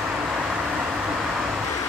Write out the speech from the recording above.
(no speech)